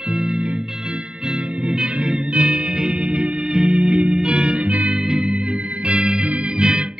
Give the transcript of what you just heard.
(no speech)